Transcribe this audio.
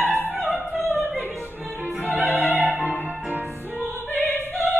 (no speech)